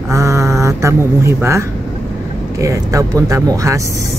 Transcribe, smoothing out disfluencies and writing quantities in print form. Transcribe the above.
Tamu muhibah, okay, ataupun tamu khas.